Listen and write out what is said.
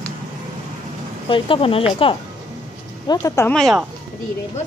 Koj puas hnov zawm koj? Tau tawm mas yom.